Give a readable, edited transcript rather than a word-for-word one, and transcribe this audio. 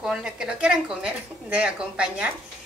Con lo que lo quieran comer, de acompañar.